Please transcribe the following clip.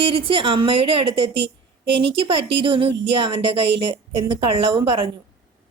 തിരിച്ച് അമ്മയുടെ അടുത്തെത്തി എനിക്ക് പറ്റിയതൊന്നുമില്ല അവന്റെ കയ്യിൽ എന്ന് കള്ളവും പറഞ്ഞു.